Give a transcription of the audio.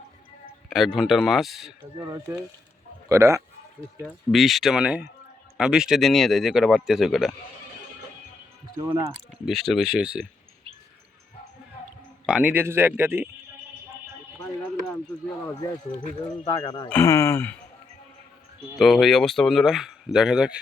1 ঘন্টার মাছ। কয়টা? 20টা, মানে আমি 20টা দিয়ে নিয়ে যাই, যে কটা বাড়তি আছে ওই কটা। 20টার বেশি হয়েছে। পানি দিয়েছে এক গাদি। তো এই অবস্থা বন্ধুরা, দেখা যাক।